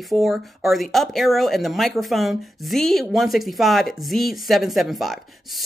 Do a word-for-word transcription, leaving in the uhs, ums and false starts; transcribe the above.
Four are the up arrow and the microphone, Z one sixty-five, Z seven seven five.